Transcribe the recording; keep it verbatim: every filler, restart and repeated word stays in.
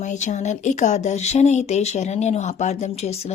My channel. ఇక దర్శన్ అయితే శరణ్యను అపార్థం చేస్తున్న.